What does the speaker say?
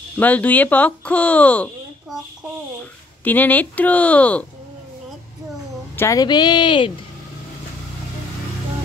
বল দুয়ে পক্ষ, তিনে নেত্র, চারে বেদ।